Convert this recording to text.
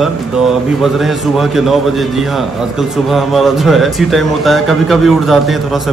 तो अभी बज रहे हैं सुबह के 9 बजे। जी हाँ, आजकल सुबह हमारा जो है इसी टाइम होता है, कभी कभी उठ जाते हैं थोड़ा सा।